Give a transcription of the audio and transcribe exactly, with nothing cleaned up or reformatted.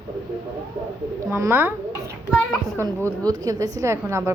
মাম্মা তখন ভূত ভূত খেলতেছিল, এখন আবার।